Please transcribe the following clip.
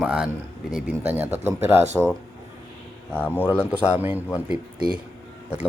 Binibinta niya. Tatlong piraso. Mura lang to sa amin, 150. Tatlong